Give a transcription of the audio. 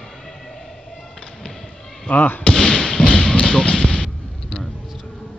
Ah, let's go. All right, let's.